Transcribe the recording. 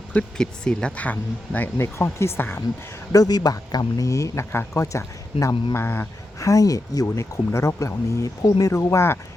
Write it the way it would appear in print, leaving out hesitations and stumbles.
พฤติผิดศีลธรรมในข้อที่ 3 โดยวิบากกรรมนี้นะคะก็จะนำมาให้อยู่ในขุมนรกเหล่านี้ ผู้ไม่รู้ว่า